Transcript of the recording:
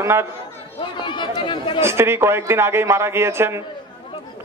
ওনার স্ত্রী কয়েকদিন আগেই মারা গিয়েছেন।